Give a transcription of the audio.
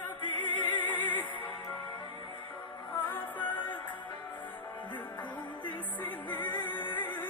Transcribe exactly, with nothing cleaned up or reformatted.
Avec les conditions.